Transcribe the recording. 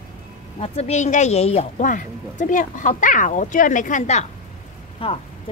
那这边应该也有，哇，这边好大哦，我居然没看到。好。